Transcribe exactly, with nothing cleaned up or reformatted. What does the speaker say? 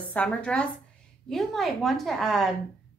Summer dress, you might want to add